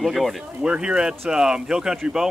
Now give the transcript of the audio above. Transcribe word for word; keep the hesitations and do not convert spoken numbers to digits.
Enjoyed it. We're here at um, Hill Country Bow.